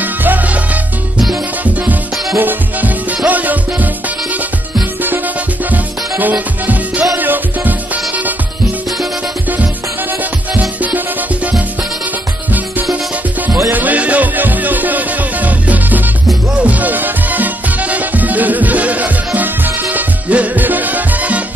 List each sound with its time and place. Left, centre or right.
0.0 s salsa music: right
1.6 s music: right
5.7 s music: right
10.5 s music: right
13.7 s music: right